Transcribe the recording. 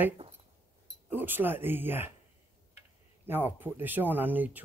It looks like the now I've put this on, I need to